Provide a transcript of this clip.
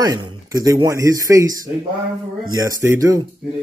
Buying them because they want his face. They buy them for real? Yes, they do.